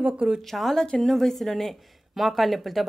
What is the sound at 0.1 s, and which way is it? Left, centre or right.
Speech, right.